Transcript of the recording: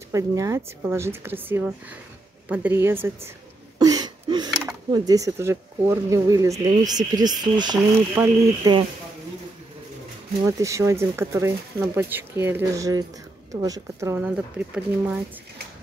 Поднять, положить красиво, подрезать. Вот здесь вот уже корни вылезли, они все пересушены, не политые. Вот еще один, который на бачке лежит, тоже которого надо приподнимать.